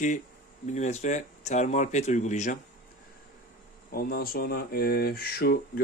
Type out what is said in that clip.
mm termal pet uygulayacağım. Ondan sonra şu.